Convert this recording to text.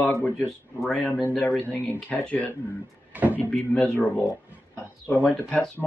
Dog would just ram into everything and catch it, and he'd be miserable. So I went to PetSmart.